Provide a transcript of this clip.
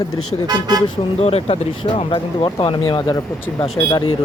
দৃশ্য দেখুন, খুবই সুন্দর একটা দৃশ্য। আমরা কিন্তু বর্তমানে মিয়াবাজারের পশ্চিম পাশে দাঁড়িয়ে।